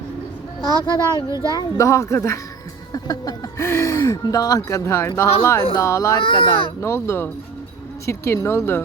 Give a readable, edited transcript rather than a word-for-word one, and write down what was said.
Daha kadar güzel. Dağ kadar. Dağ kadar. Dağlar, dağlar kadar. Ne oldu? Çirkin ne oldu?